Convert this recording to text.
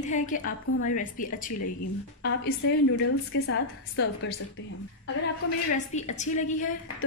है कि आपको हमारी रेसिपी अच्छी लगेगी। आप इसे नूडल्स के साथ सर्व कर सकते हैं। अगर आपको मेरी रेसिपी अच्छी लगी है तो।